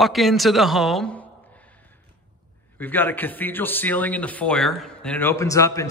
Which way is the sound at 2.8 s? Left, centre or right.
Centre.